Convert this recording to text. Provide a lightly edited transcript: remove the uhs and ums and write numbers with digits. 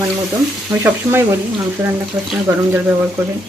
মতো। আমি সবসময় বলি মাংস রান্না করার সময় গরম জল ব্যবহার করবেন।